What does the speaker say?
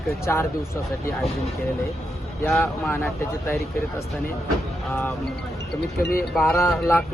4 दिवसासाठी आयोजन केलेलं आहे. या महानाट्याची तयारी करीत असताना कमीत कमी 12 लाख.